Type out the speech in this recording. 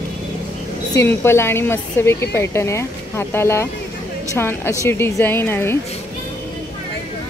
Simple आणि मस्तपैकी pattern आहे. हाताला छान अशी डिझाईन आहे.